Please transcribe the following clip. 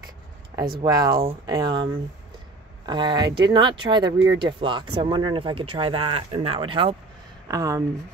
as well. I did not try the rear diff lock, so I'm wondering if I could try that and that would help.